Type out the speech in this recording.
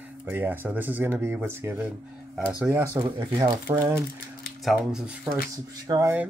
But yeah, so this is going to be what's given. So yeah, so if you have a friend, tell them to subscribe.